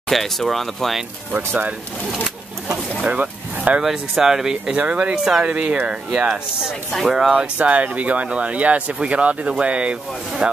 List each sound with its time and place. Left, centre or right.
0.1 s speech: centre
1.3 s speech: right
2.1 s speech: centre
3.0 s speech: right
4.2 s speech: centre
4.7 s speech: right; by 7.4 s centre
7.5 s speech: right
10.4 s rub: centre